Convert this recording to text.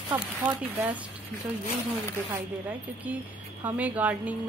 का बहुत ही बेस्ट जो यूज़ मुझे दिखाई दे रहा है, क्योंकि हमें गार्डनिंग।